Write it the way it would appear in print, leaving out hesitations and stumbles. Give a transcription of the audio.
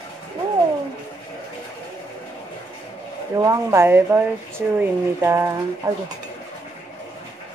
오. 여왕 말벌주입니다. 아이고.